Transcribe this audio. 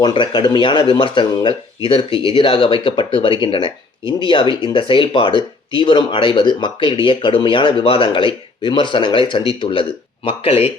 போன்ற கடுமையான விமர்சனங்கள் இதற்கு எதிராக வைக்கப்பட்டு வருகின்றன. இந்தியாவில் இந்த செயல்பாடு தீவிரம் அடைவது மக்களிடையே கடுமையான விவாதங்களை, விமர்சனங்களை சந்தித்துள்ளது. மக்களே.